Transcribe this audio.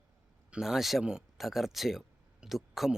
നാശമോ തകർച്ചയോ ദുഃഖമോ.